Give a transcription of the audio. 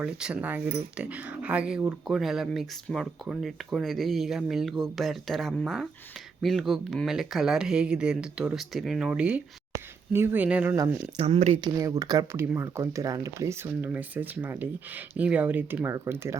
ಚೆನ್ನಾಗಿರುತ್ತೆ. ಹಾಗೆ ಹುರ್ಕೊಂಡೆಲ್ಲ ಮಿಕ್ಸ್ ಮಾಡ್ಕೊಂಡು ಇಟ್ಕೊಂಡಿದ್ದೀವಿ. ಈಗ ಮಿಲ್ಗೆ ಹೋಗಿ ಬರ್ತಾರೆ ಅಮ್ಮ. ಮಿಲ್ಗೆ ಹೋದ್ಮೇಲೆ ಕಲರ್ ಹೇಗಿದೆ ಅಂತ ತೋರಿಸ್ತೀನಿ ನೋಡಿ. ನೀವು ಏನಾದ್ರು ನಮ್ಮ ನಮ್ಮ ರೀತಿಯೇ ಹುರ್ಕಾಳು ಪುಡಿ ಮಾಡ್ಕೊತೀರಾ ಅಂದರೆ ಪ್ಲೀಸ್ ಒಂದು ಮೆಸೇಜ್ ಮಾಡಿ, ನೀವು ಯಾವ ರೀತಿ ಮಾಡ್ಕೊತೀರಾ.